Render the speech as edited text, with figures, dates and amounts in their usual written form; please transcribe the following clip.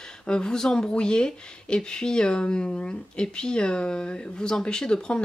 Vous embrouiller et puis vous empêcher de prendre